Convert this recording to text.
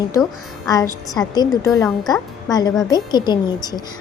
আর সাথে দুটো লঙ্কা ভালোভাবে কেটে নিয়েছি।